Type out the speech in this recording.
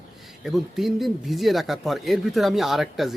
এবং 3 দিন ভিজিয়ে রাখার পর এর ভিতরে আমি আর একটা